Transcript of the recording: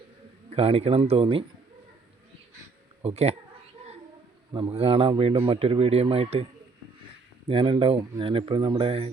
കാണിക്കണം എന്ന് തോന്നി. ഓക്കെ, നമുക്ക് കാണാം വീണ്ടും മറ്റൊരു വീഡിയോയുമായിട്ട് ഞാനുണ്ടാവും. ഞാനെപ്പോഴും നമ്മുടെ.